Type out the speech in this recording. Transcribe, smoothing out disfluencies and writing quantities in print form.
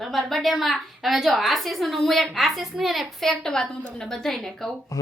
અમારા બર્થડે માં હવે જો આશીષ નું, હું એક આશીષની એક ફેક્ટ વાત હું તમને બધાયને કહું.